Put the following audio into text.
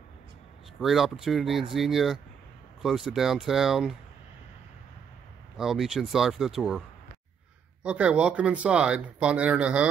It's a great opportunity in Xenia, close to downtown. I'll meet you inside for the tour. Okay, welcome inside. Upon entering the